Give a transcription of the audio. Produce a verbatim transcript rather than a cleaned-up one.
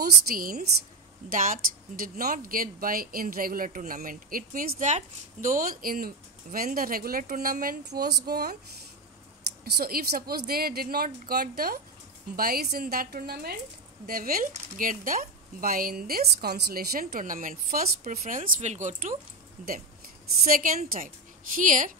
Teams that did not get bye in regular tournament. It means that those in when the regular tournament was gone, so if suppose they did not got the byes in that tournament, they will get the bye in this consolation tournament. First preference will go to them. Second type, here.